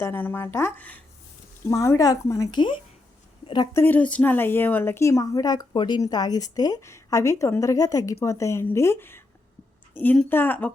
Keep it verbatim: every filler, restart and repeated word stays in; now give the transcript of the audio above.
అనమాట. మామిడాకు మనకి రక్త విరోచనాలు అయ్యే వాళ్ళకి ఈ మామిడాకు పొడిని తాగిస్తే అవి తొందరగా తగ్గిపోతాయండి. ఇంత.